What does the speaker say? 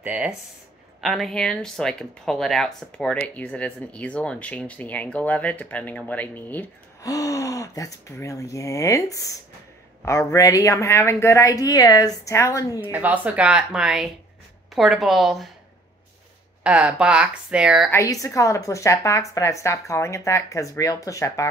This on a hinge so I can pull it out, support it, use it as an easel, and change the angle of it depending on what I need. Oh, that's brilliant. Already I'm having good ideas, telling you. I've also got my portable box there. I used to call it a Plissette box, but I've stopped calling it that because real Plissette